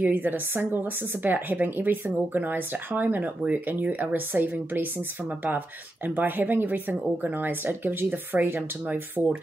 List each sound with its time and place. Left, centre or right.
0.0 s a woman's voice: right